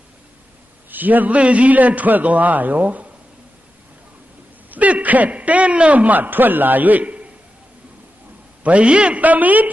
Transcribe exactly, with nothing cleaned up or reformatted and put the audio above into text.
ရသေ့ကြီးလည်းထွက်သွားရောသစ်ခက်တဲနမှထွက်လာ၍ဘယင့်သမီး။